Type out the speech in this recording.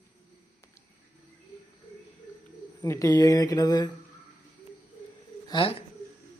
ഇനി TV എങ്ങനെ വെക്കണത്? ഏ?